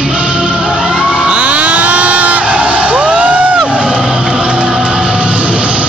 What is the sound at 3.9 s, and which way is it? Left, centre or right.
Music, right.